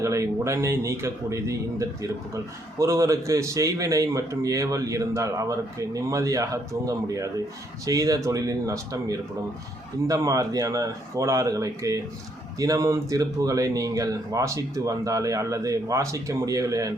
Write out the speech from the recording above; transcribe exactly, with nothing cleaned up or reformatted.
உடனே நீக்கக்கூடியது இந்த திருப்புகழ். ஒருவருக்கு செய்வினை மற்றும் ஏவல் இருந்தால் அவருக்கு நிம்மதியாக தூங்க முடியாது. செய்த தொழிலில் நஷ்டம் ஏற்படும். இந்த மாதிரியான கோளாறுகளுக்கு தினமும் திருப்புகழை நீங்கள் வாசித்து வந்தாலே அல்லது வாசிக்க முடியவில்லை.